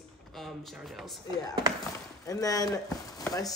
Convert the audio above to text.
Shower gels. Yeah. And then my